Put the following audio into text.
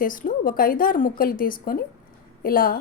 ఒక 5-6 ముక్కలు తీసుకొని ఇలా.